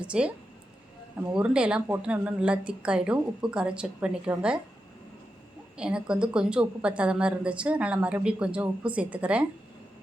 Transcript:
நம்ம உருண்டையெல்லாம் போட்டுன்னு இன்னும் நல்லா திக்காயிடும். உப்பு காரம் செக் பண்ணிக்கோங்க. எனக்கு வந்து கொஞ்சம் உப்பு பத்தாத மாதிரி இருந்துச்சு, அதனால் மறுபடியும் கொஞ்சம் உப்பு சேர்த்துக்கிறேன்.